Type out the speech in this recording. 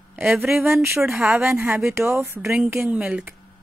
Everyone should have an habit of drinking milk.